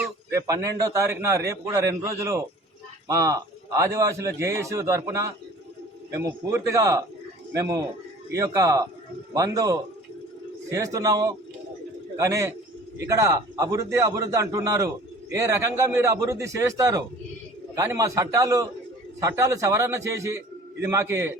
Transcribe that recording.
రేపు 12వ తారీఖున రేపు కూడా 2 రోజులు మా ఆదివాసుల జేఏసీ తరఫున మేము పూర్తిగా ఈ యొక్క బంద్ చేస్తున్నాము. కానీ ఇక్కడ అభివృద్ధి అభివృద్ధి అంటున్నారు. ఏ రకంగా మీరు అభివృద్ధి చేస్తారు? కానీ మా చట్టాలు సవరణ చేసి ఇది మాకు.